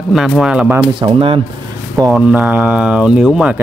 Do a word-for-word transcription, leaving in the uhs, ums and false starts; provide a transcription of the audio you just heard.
Nan hoa là ba mươi sáu nan. Còn à, nếu mà cái